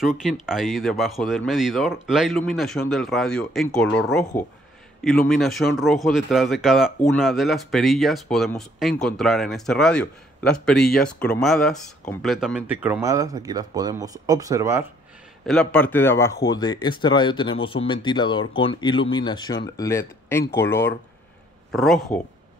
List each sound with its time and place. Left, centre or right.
0.2 s speech: centre
15.4 s speech: centre